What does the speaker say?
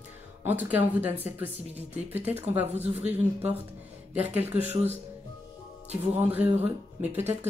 En tout cas, on vous donne cette possibilité. Peut-être qu'on va vous ouvrir une porte vers quelque chose qui vous rendrait heureux, mais peut-être que